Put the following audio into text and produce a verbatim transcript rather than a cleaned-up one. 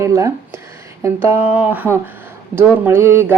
ಇಲ್ಲ. ಎಂಥ ಜೋರು ಮಳೆ.